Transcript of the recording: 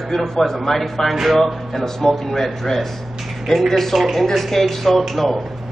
Beautiful as a mighty fine girl in a smoking red dress. In this cage, so no.